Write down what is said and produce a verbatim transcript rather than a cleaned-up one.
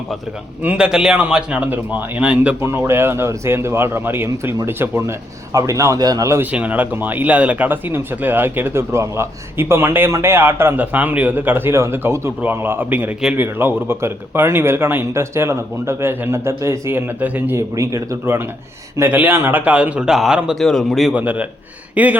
பார்த்துருக்காங்க. இந்த கல்யாணமாச்சு நடந்துருமா? ஏன்னா இந்த பொண்ணோட வந்து அவர் சேர்ந்து வாழ்கிற மாதிரி எம்ஃபில் முடித்த பொண்ணு அப்படின்னா வந்து அது நல்ல விஷயங்கள் நடக்குமா? இல்லை அதில் கடைசி நிமிஷத்தில் ஏதாவது கெடுத்து விட்ருவாங்களா? இப்போ மண்டைய மண்டையை ஆட்டுற அந்த ஃபேமிலி வந்து கடைசியில் வந்து கவுத்து விட்ருவாங்களா அப்படிங்கிற கேள்விகள்லாம் ஒரு பக்கம் இருக்குது. பழனிவேலுக்கு ஆனால் இன்ட்ரெஸ்டே இல்லை. அந்த பொண்ணை பேச என்னத்தை பேசி என்னத்தை செஞ்சு எப்படியும் கெடுத்து விட்ருவானுங்க. இந்த கல்யாணம் நடக்காதுன்னு சொல்லிட்டு ஆரம்பத்திலே ஒரு முடிவுக்கு வந்துடுறாரு. இதுக்கு.